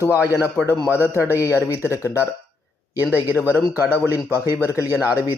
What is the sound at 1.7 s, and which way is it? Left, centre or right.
Speech, left.